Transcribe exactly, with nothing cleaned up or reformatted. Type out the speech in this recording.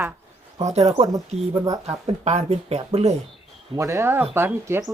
พอแต่ละคนมันตีมันว่าถ้าเป็นปลาเป็นแปดเบิดเลย หมดแล้วปลามีเจ็ด